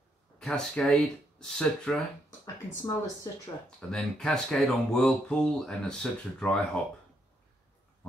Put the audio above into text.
Cascade, Citra. I can smell the Citra. And then Cascade on Whirlpool and a Citra dry hop.